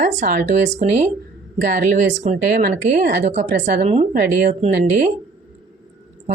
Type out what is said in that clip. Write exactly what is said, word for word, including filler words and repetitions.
Salt వేసుకుని గారెలు వేసుకుంటే మనకి అదొక ప్రసాదము రెడీ అవుతుందండి.